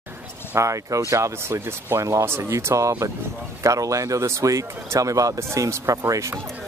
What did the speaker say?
All right, Coach, obviously disappointing loss at Utah, but got Orlando this week. Tell me about this team's preparation.